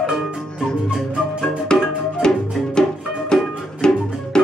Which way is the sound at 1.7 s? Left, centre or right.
Centre.